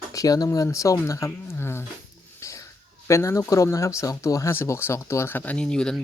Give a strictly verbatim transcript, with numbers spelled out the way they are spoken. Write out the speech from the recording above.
เขียวน้ำเงินส้มนะครับ เป็นอนุกรมนะครับสองตัวห้าสิบหก สองตัวครับ อันนี้อยู่ด้าน